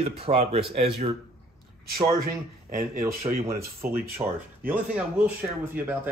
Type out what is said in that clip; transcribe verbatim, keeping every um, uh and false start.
The progress as you're charging, and it'll show you when it's fully charged. The only thing I will share with you about that